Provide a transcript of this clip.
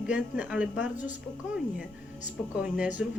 Inteligentne, ale bardzo spokojne, z